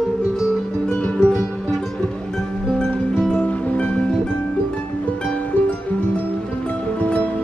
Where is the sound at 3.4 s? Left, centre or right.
Left.